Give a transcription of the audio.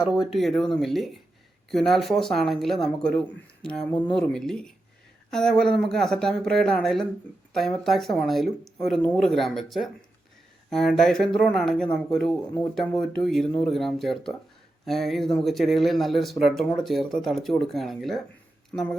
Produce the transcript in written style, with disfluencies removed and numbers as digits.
60 to 70 milli, quinalphos ആണെങ്കിൽ നമുക്കൊരു 300 milli, അതേപോലെ നമുക്ക് അസറ്റാമിപ്രൈഡ് ആണെങ്കിലും തൈമത്താക്സം ആണെങ്കിലും ഒരു 100 ഗ്രാം വെച്ച്, ഡൈഫെൻത്രോൺ ആണെങ്കിൽ നമുക്കൊരു 150 to 200 gram ചേർത്ത് ഇത് നമുക്ക് ചെടികളിൽ നല്ലൊരു സ്പ്രെഡറും കൂടെ ചേർത്ത് തളിച്ചു കൊടുക്കുകയാണെങ്കിൽ നമുക്ക്.